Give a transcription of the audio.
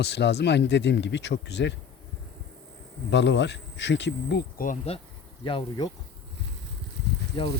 Lazım. Aynı dediğim gibi çok güzel balı var. Çünkü bu kovanda yavru yok. Yavru.